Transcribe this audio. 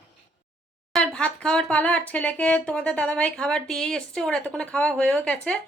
আর ভাত খাওয়ার পালা, আর ছেলেকে তোমাদের দাদাভাই খাবার দিয়েই এসেছে, ওর এতক্ষণে খাওয়া হয়েও গেছে।